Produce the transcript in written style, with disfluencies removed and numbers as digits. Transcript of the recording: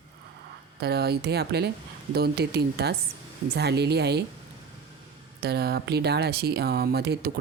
तर इथे आपल्याला 2 ते 3 तास झालेली आहे. तर आपली डाळ अशी मध्ये तुकडे.